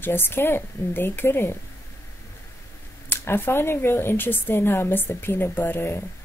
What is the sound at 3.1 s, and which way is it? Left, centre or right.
A woman's voice, left.